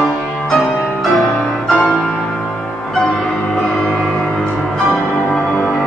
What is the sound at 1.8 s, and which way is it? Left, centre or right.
Music, left.